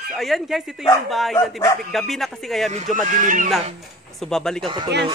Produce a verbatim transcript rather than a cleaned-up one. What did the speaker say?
So ayan guys, ito yung bahay ng Tibikbik. Gabi na kasi kaya medyo madilim na. So babalikan ko to ng